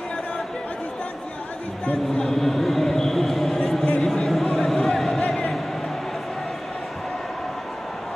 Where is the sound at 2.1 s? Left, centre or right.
Centre.